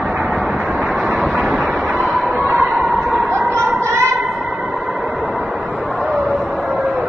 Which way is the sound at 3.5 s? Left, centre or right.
Right.